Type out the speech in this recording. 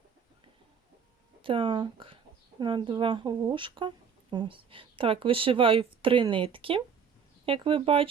Так, на два вушка. Ось. Так, вишиваю в три нитки, як ви бачите.